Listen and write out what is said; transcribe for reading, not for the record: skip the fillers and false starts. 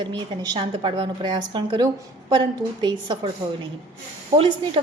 કર્મીએ તેને શાંત પાડવાનો પ્રયાસ પણ કર્યો, પરંતુ તે સફળ થયો નહીં. પોલીસની.